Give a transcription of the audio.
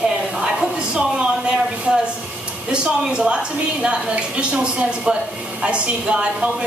And I put this song on there because this song means a lot to me, not in a traditional sense, but I see God helping.